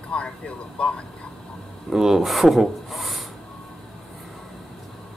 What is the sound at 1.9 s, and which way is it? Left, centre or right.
Speech, centre.